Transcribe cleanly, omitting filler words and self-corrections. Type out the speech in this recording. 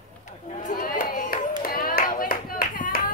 Nice. Cal, way to go, Cal.